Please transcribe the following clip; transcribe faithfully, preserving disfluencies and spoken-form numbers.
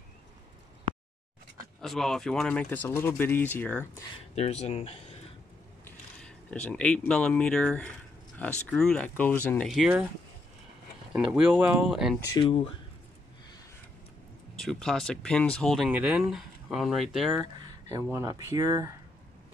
As well, if you want to make this a little bit easier, there's an there's an eight millimeter uh, screw that goes into here in the wheel well, and two two plastic pins holding it in, one right there and one up here.